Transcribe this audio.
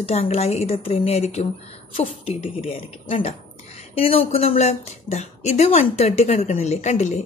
ആംഗിളായി ഇത് എത്ര തന്നെയായിരിക്കും? 50 ഡിഗ്രി ആയിരിക്കും. കണ്ടോ? ഇനി നോക്കൂ നമ്മൾ, ഇതാ ഇത് 130 കിടക്കണില്ലേ, കണ്ടില്ലേ?